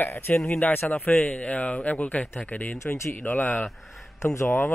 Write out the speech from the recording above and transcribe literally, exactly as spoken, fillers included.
Trên Hyundai Santa Fe em có thể kể đến cho anh chị đó là thông gió.